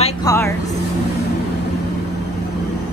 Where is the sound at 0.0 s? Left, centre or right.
Centre.